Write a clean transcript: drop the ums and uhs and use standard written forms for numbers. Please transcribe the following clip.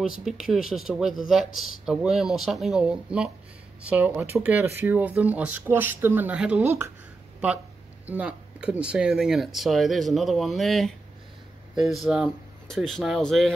Was a bit curious as to whether that's a worm or something or not. So I took out a few of them, I squashed them and I had a look, but no, couldn't see anything in it. So there's another one there. There's two snails there.